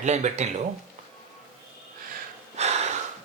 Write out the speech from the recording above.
Headline పెట్టిండ్రు.